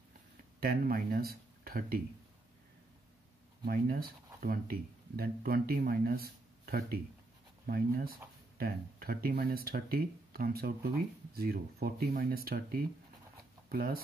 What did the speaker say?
10 minus 30 minus 20, then 20 minus 30 minus 10, 30 minus 30 comes out to be 0, 40 minus 30 plus.